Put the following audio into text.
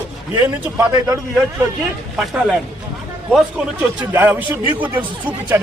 ఏ నుంచి 15 అడుగు ఏట్లోకి పట్టా ల్యాండ్ కోసుకొని వచ్చి వచ్చింది. ఆ విషయం నీకు తెలుసు, చూపించాను.